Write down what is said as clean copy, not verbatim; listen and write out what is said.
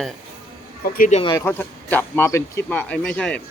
เขาคิดยังไงเขาจับมาเป็นคิดมาไอ้ไม่ใช่